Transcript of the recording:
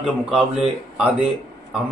के मुकाबले आधे।